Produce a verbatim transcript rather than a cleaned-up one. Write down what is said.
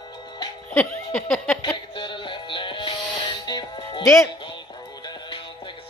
Take it to the left now and dip. Dip. Gon' throw down. Take a